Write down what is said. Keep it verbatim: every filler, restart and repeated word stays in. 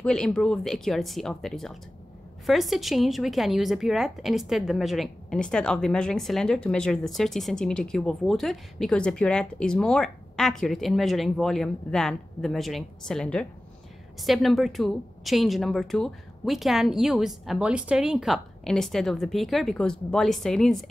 Will improve the accuracy of the result. First change, we can use a burette instead the measuring instead of the measuring cylinder to measure the thirty centimeter cube of water, because the burette is more accurate in measuring volume than the measuring cylinder. Step number two, change number two, we can use a polystyrene cup instead of the beaker, because polystyrene.